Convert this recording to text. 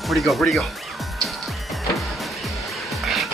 Where'd he go? Where'd he go?